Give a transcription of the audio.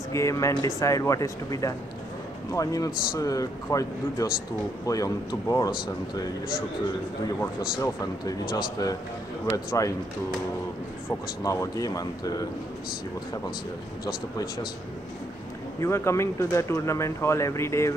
Game and decide what is to be done? No, I mean, it's quite dubious to play on two boards, and you should do your work yourself, and we just were trying to focus on our game and see what happens here, just to play chess. You were coming to the tournament hall every day.